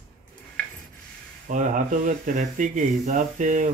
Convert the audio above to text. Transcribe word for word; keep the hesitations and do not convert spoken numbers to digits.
और हाथों के तिरहत्ती के हिसाब से।